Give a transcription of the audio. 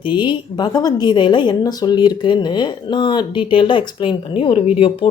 பகவத்கீதையில் என்ன சொல்லியிருக்குன்னு நான் டீட்டெயில்டாக எக்ஸ்பிளைன் பண்ணி ஒரு வீடியோ.